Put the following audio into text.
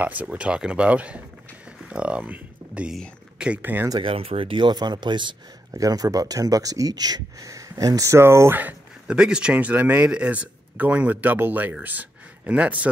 Pots that we're talking about. The cake pans, I got them for a deal. I found a place, I got them for about 10 bucks each. And so the biggest change that I made is going with double layers. And that's so